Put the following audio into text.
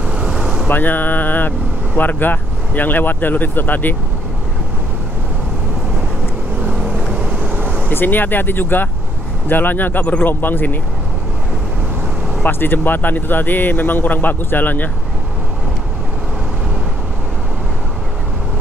Banyak warga yang lewat jalur itu tadi. Di sini hati-hati juga, jalannya agak bergelombang sini. Pas di jembatan itu tadi memang kurang bagus jalannya.